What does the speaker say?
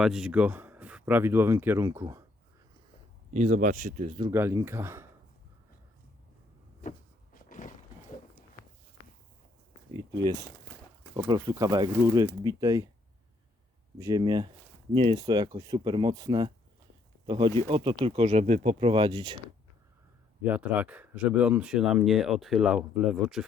Prowadzić go w prawidłowym kierunku. I zobaczcie, tu jest druga linka. I tu jest po prostu kawałek rury wbitej w ziemię. Nie jest to jakoś super mocne. To chodzi o to tylko, żeby poprowadzić wiatrak, żeby on się nam nie odchylał w lewo czy w